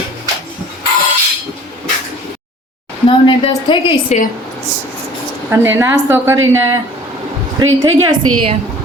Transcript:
9:10 થઈ ગઈ છે અને નાસ્તો કરીને ફ્રી થઈ ગયા છીએ.